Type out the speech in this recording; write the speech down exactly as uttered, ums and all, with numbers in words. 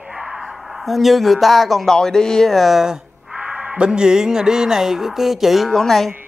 Như người ta còn đòi đi uh, bệnh viện rồi đi này cái, cái chị còn này.